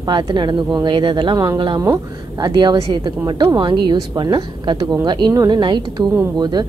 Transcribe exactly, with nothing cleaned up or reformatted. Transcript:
பார்த்து நடந்துக்கோங்க. எது எதெல்லாம் வாங்கலாமோ அத்தியாவசியத்துக்கு மட்டும் வாங்கி யூஸ் பண்ண கற்றுக்கோங்க. இன்னொன்று, நைட்டு தூங்கும்போது.